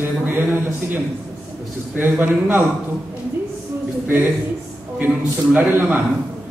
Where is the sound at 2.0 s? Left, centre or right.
Right.